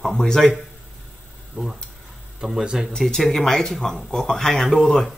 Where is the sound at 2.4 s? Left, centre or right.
Centre.